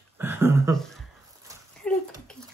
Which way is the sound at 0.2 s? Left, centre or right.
Centre.